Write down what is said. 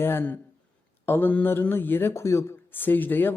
Alınlarını yere koyup secdeye.